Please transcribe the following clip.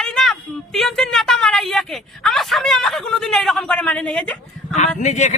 না টিএমসির নেতা মারা ইয়াকে। আমার স্বামী আমাকে কোনোদিন এইরকম করে মানে নেই। এই যে আমার আপনি যে।